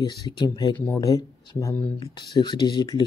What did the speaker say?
ये Sikkim hack mode है, इसमें हम 6 डिजिट लिख।